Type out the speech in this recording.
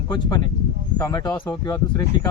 संकोचपणे tomato असो किंवा दुसरे पीक.